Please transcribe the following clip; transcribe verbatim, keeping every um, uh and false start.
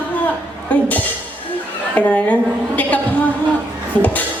เฮ้ย เป็นอะไรนะ เด็กกำพร้า